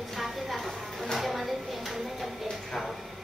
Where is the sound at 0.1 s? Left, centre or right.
Centre.